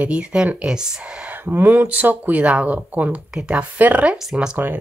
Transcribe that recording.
Dicen es mucho cuidado con que te aferres, y más con